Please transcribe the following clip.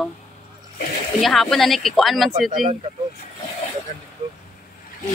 Unya hapon na ni kay kuan man city. Daghan dito.